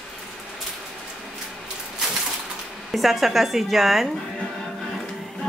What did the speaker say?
Si Sak saka si John.